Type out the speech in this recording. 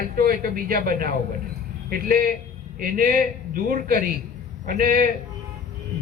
ચાલતો હોય તો બીજા બનાવો બને. એટલે એને દૂર કરી અને.